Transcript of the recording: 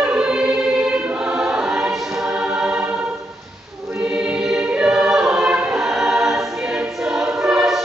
Weave, my child, weave your baskets of.